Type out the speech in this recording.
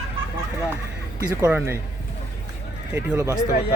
কিছু করার নেই, এটি হলো বাস্তবতা।